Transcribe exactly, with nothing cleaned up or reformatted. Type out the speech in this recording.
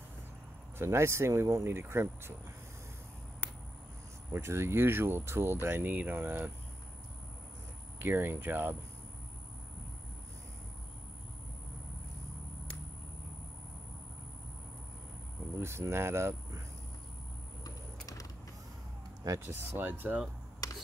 So nice thing, we won't need a crimp tool, which is a usual tool that I need on a gearing job. Loosen that up. That just slides out.